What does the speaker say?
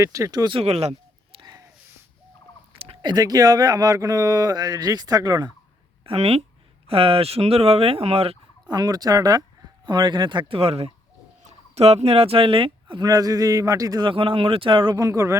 একটু উঁচু করলাম। এতে কী হবে, আমার কোনো রিস্ক থাকলো না। আমি সুন্দরভাবে আমার আঙ্গুর চারাটা আমার এখানে থাকতে পারবে। তো আপনারা চাইলে, আপনারা যদি মাটিতে যখন আঙ্গুরের চারা রোপণ করবেন।